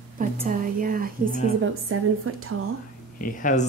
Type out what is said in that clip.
But yeah, he's about 7 foot tall. He has